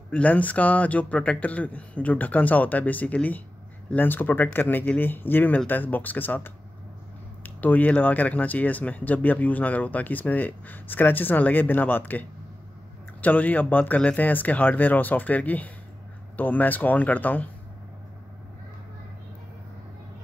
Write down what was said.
Lens का जो protector, जो ढक्कन सा होता है बेसिकली लेंस को प्रोटेक्ट करने के लिए, ये भी मिलता है इस बॉक्स के साथ। तो ये लगा के रखना चाहिए इसमें जब भी आप यूज़ ना करो, ताकि इसमें स्क्रैचेस ना लगे बिना बात के। चलो जी, अब बात कर लेते हैं इसके हार्डवेयर और सॉफ्टवेयर की। तो मैं इसको ऑन करता हूँ।